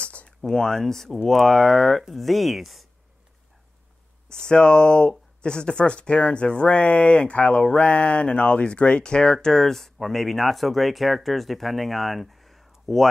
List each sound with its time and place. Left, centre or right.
0.0 s a sound: left
0.6 s speech: centre
2.0 s speech: centre
4.3 s speech: centre